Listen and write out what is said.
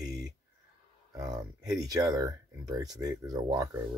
Hit each other and break, so there's a walkover.